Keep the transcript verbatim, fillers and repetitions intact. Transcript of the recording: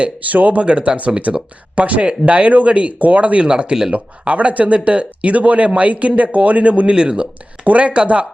ശോഭ കെടുത്താൻ ശ്രമിച്ചത്. പക്ഷേ ഡയലോഗടി കോടതിയിൽ നടക്കില്ലല്ലോ. അവിടെ ചെന്നിട്ട് ഇതുപോലെ മൈക്കിന്റെ കോലിന് മുന്നിലിരുന്ന് കുറെ കഥ.